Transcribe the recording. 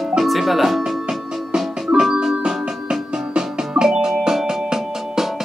Zwiebeln.